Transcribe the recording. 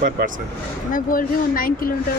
पर पर्सन? मैं बोल रही हूँ 9 किलोमीटर।